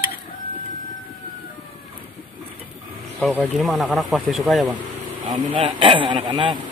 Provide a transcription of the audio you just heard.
Kalau kayak gini mah anak-anak pasti suka ya, Bang. Alhamdulillah anak-anak.